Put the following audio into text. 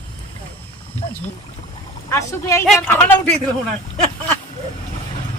আর শুধু এই খাবারটা উঠিয়ে দিলাম ওনার।